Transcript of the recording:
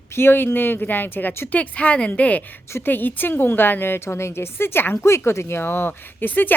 비어있는 그냥 제가 주택 사는데 주택 2층 공간을 저는 이제 쓰지 않고 있거든요. 쓰지